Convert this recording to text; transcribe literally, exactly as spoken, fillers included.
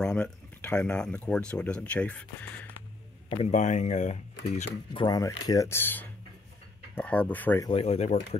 Grommet, tie a knot in the cord so it doesn't chafe. I've been buying uh, these grommet kits at Harbor Freight lately. They work pretty